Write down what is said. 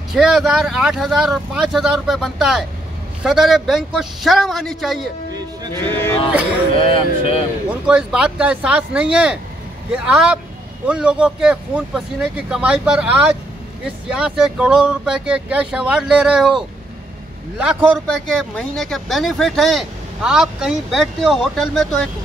6,000, 8,000 और 5,000 रुपये बनता है। सदर बैंक को शर्म आनी चाहिए। उनको इस बात का एहसास नहीं है कि आप उन लोगों के खून पसीने की कमाई पर आज इस यहाँ से करोड़ों रुपए के कैश अवार्ड ले रहे हो, लाखों रुपए के महीने के बेनिफिट हैं। आप कहीं बैठते हो होटल में तो एक।